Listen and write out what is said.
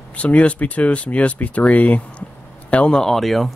Some USB 2, some USB 3, Elna audio.